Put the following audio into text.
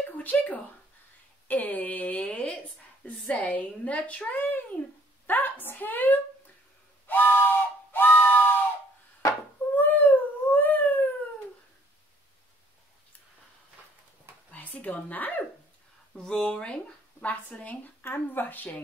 Jiggle, jiggle. It's Zane the train. That's who. Woo, woo. Where's he gone now? Roaring, rattling and rushing.